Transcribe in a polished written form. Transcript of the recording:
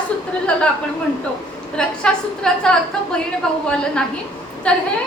सूत्र ज्याला आपण म्हणतो, रक्षासूत्राचा अर्थ बहीण भाऊवाला नाही, तर हे.